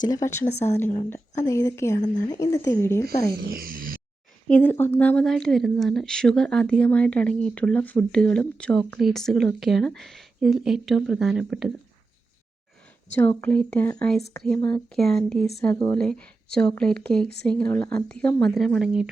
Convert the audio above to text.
ചില ഭക്ഷണ സാധനങ്ങളുണ്ട്. അത് ഏതൊക്കെയാണെന്നാണ് ഇന്നത്തെ വീഡിയോയിൽ പറയുന്നത്. ഇതിൽ ഒന്നാമതായിട്ട് വരുന്നതാണ് ഷുഗർ അധികമായിട്ട് അടങ്ങിയിട്ടുള്ള ഫുഡുകളും ചോക്ലേറ്റ്സുകളും ഒക്കെയാണ് ഇതിൽ ഏറ്റവും പ്രധാനപ്പെട്ടത്. Chocolate, ice cream, candies, അതുപോലെ ചോക്ലേറ്റ് കേക്ക്സ്, ഇങ്ങനെയുള്ള അധികം മധുരം അടങ്ങിയിട്ടുള്ള.